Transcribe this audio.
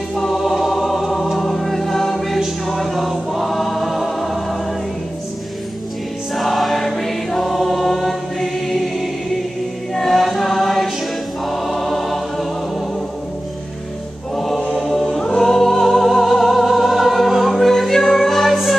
For the rich nor the wise, desiring only that I should follow. O Lord, with your eyes.